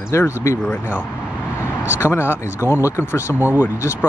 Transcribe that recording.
And there's the beaver right now. He's coming out. He's going looking for some more wood. He just